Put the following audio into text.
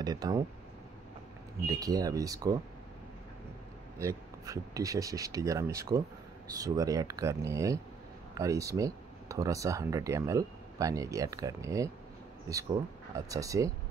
देता हूँ। देखिए अभी इसको एक 50 से 60 ग्राम इसको शुगर ऐड करनी है और इसमें थोड़ा सा 100 ml पानी ऐड करनी है। इसको अच्छा से।